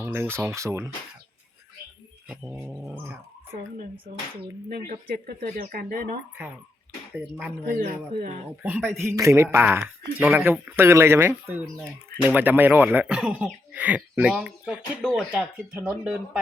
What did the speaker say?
2120โอ้ ครับ 2120 1กับ7ก็ตัวเดียวกันเด้อเนาะ ครับตื่นมาเหนื่อยเลยว่า เผื่อ ปู่เอาผมไปทิ้ง ถึงในป่าน้องนั้นก็ตื่นเลยใช่ไหม ตื่นเลย นึกว่าจะไม่รอดแล้ว มองก็คิดดูจากที่ถนนเดินไป